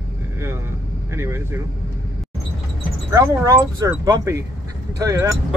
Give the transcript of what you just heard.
Anyways, you know. Gravel roads are bumpy, I can tell you that.